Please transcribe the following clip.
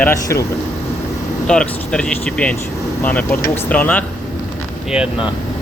Teraz śruby. Torx 45 mamy po dwóch stronach. Jedna.